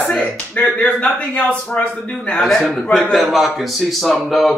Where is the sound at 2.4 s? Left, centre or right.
Centre.